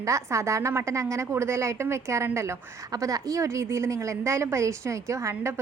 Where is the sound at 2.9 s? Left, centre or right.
Right.